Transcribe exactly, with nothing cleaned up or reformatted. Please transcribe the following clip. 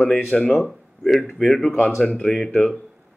Where to concentrate.